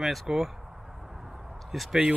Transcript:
मैं इसको इस पे।